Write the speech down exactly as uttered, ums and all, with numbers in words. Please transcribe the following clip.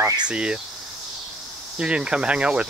Roxy. You can come hang out with